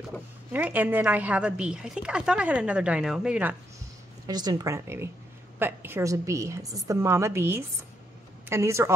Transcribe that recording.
All right, and then I have a bee. I thought I had another dino. Maybe not. I just didn't print it, maybe. But here's a bee. This is the Mama Bees. And these are